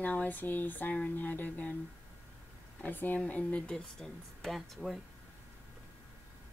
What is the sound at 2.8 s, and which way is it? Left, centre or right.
Speech, left.